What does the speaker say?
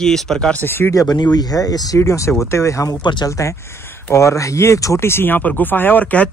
ये इस प्रकार से सीढ़ियाँ बनी हुई है, इस सीढ़ियों से होते हुए हम ऊपर चलते हैं। और ये एक छोटी सी यहाँ पर गुफा है और कहते